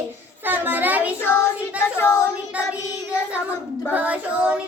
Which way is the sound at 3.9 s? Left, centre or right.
Right.